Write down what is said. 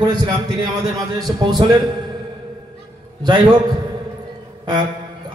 করেছিলাম, তিনি আমাদের মাঝে এসে পৌঁছালেন। যাই হোক।